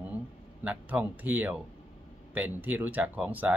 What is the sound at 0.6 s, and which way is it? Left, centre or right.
Speech, centre.